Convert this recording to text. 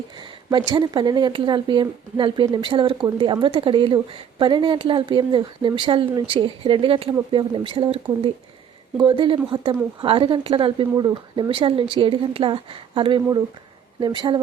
మధ్యాహ్నం 12:47 వరకు ఉంది. అమృత గడియలు 12:48 నుంచి 2:31 వరకు ఉంది. గోధుల ముహూర్తము 6:43 నుంచి 7:63.